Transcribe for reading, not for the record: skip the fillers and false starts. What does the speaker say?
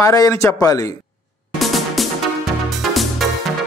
మారాయని చెప్పాలి.